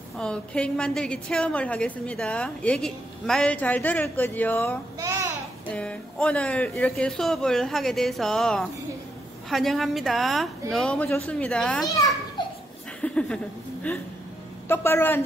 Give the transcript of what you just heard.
케이크 만들기 체험을 하겠습니다. 얘기 말 잘 들을 거지요? 네. 예, 오늘 이렇게 수업을 하게 돼서 환영합니다. 네. 너무 좋습니다. 똑바로 앉아.